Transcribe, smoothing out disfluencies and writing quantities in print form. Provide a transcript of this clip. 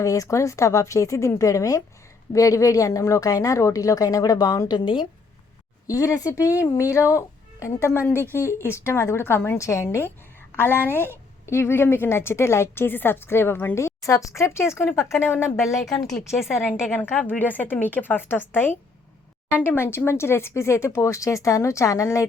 వేసుకొని stove off చేసి దింపేయడమే. వేడి వేడి అన్నంలోకైనా రోటీలోకైనా కూడా బాగుంటుంది. ఈ రెసిపీ మీలో ఎంతమందికి ఇష్టం అది కూడా కామెంట్ చేయండి. అలానే ఈ వీడియో మీకు నచ్చితే లైక్ చేసి సబ్స్క్రైబ్ అవ్వండి. సబ్స్క్రైబ్ చేసుకుని పక్కనే ఉన్న bell icon click చేశారంటే కనుక వీడియోస్ అయితే మీకే ఫస్ట్ వస్తాయి. అంటే మంచి మంచి రెసిపీస్ అయితే పోస్ట్ చేస్తాను. ఛానల్.